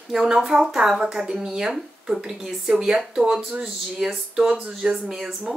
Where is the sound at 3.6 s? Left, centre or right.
Centre.